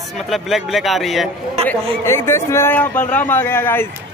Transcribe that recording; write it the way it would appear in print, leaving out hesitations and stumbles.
मतलब black black आ रही है। एक दोस्त मेरा यहाँ बलराम आ गया गाइस।